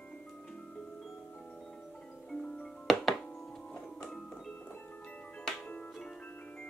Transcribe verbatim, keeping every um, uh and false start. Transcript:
(no speech)